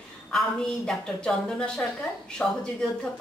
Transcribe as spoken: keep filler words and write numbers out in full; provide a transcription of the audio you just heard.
আমি ডাক্তার চন্দনা সরকার, সহযোগী অধ্যাপক।